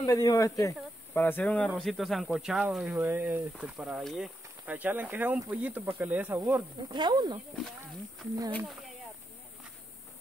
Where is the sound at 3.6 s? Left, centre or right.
Centre.